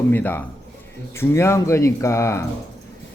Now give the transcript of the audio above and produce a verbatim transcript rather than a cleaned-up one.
겁니다. 중요한 거니까.